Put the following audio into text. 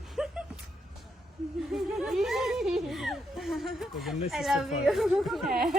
I love you.